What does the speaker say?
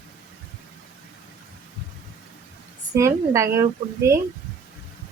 Same দাগের উপর দিয়ে।